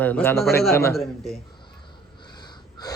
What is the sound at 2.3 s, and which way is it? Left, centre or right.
Wheeze, centre.